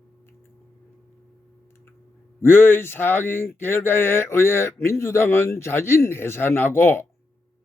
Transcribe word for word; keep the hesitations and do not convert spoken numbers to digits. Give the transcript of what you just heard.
위의 상의 결과에 의해 민주당은 자진 해산하고.